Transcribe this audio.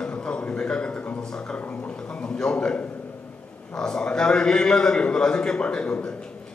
ಅವ್ರಿಗೆ ಬೇಕಾಗಿರ್ತಕ್ಕಂಥ ಸಹಕಾರಗಳನ್ನು ಕೊಡ್ತಕ್ಕಂಥ ನಮ್ಮ ಜವಾಬ್ದಾರಿ. ಆ ಸರ್ಕಾರ ಇರಲಿ ಇಲ್ಲದಿರಲಿ, ಒಂದು ರಾಜಕೀಯ ಪಾರ್ಟಿಯ ಜವಾಬ್ದಾರಿ.